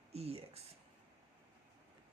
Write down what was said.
E x.